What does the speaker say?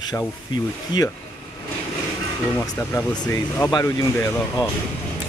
Puxar o fio aqui, ó. Vou mostrar pra vocês. Ó o barulhinho dela, ó.